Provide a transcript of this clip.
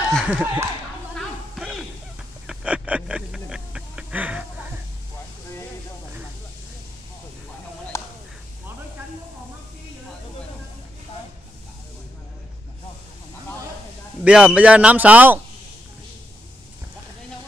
Điểm bây giờ 5-6.